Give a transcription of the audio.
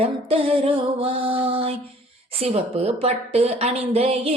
தருவாய். சிவப்பு பட்டு அணிந்த.